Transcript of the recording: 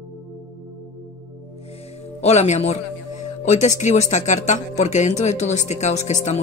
Hola, mi amor. Hoy te escribo esta carta porque dentro de todo este caos que estamos